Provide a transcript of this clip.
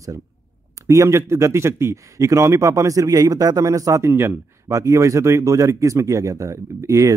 PM Gati Shakti economy पापा में सिर्फ यही बताया था मैंने, 7 इंजन, बाकी ये वैसे तो 2021 में किया गया था। ये।